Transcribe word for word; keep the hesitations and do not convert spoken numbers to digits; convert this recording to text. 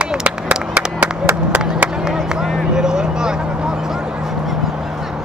Hey, don't let him by.